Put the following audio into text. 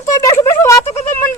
તો બેઠો બેઠો વાતો કરતો મને.